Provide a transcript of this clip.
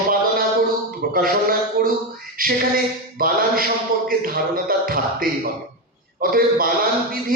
সম্পাদনা করুক, প্রকাশনা করুক, সেখানে বানান সম্পর্কে ধারণা তার থাকতেই হবে। অতএব বানান বিধি।